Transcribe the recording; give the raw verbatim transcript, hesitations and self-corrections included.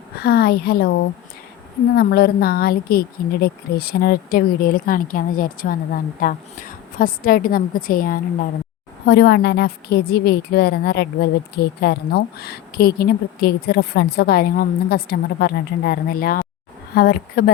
Hi, hello. ഇന്ന് നമ്മളൊരു നാല് കേക്കിന്റെ ഡെക്കറേഷൻ ഒരൊറ്റ വീഡിയോയിൽ കാണിക്കാമെന്ന് വിചാരിച്ച് വന്നതാണ് കേട്ടോ. ഫസ്റ്റായിട്ട് നമുക്ക് ചെയ്യാനുണ്ടായിരുന്നു ഒരു one and half K G വെയിറ്റിൽ വരുന്ന റെഡ് വെൽവെറ്റ് കേക്കായിരുന്നു. കേക്കിന് പ്രത്യേകിച്ച് റെഫറൻസോ കാര്യങ്ങളോ ഒന്നും കസ്റ്റമർ പറഞ്ഞിട്ടുണ്ടായിരുന്നില്ല. അവർക്ക്.